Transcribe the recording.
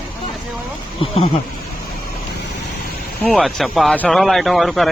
શું વાત છે, પાછળ લાઈટો વાળું કરે.